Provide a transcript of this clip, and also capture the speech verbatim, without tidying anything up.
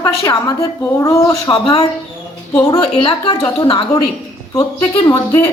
পাশাপাশি আমাদের পৌরসভার, পৌর এলাকার যত নাগরিক, প্রত্যেকের মধ্যে।